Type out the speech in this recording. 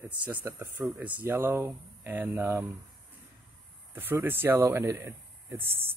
It's just that the fruit is yellow, and it's